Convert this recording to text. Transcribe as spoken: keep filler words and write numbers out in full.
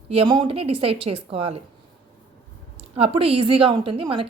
అమౌంట్ని డిసైడ్ చేసుకోవాలి. అప్పుడు ఈజీగా ఉంటుంది మనకి.